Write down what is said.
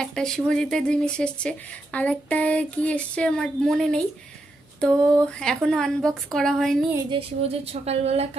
একটা শিবজিতের জিনিস এসছে, আর একটা কি এসছে আমার মনে নেই, তো এখনও আনবক্স করা হয়নি। এই যে শিবজিৎ সকালবেলা।